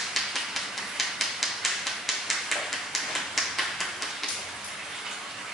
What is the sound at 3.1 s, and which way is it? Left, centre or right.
Tap, centre.